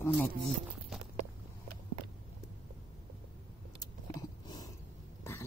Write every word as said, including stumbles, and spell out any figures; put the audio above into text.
On a dit. Par